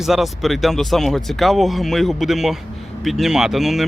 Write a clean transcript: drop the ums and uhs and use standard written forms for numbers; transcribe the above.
Зараз перейдемо до самого цікавого, ми його будемо піднімати. Ну, не